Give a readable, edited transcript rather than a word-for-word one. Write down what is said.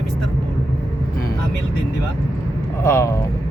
Mr. Paul. Amil din, di ba? Oo.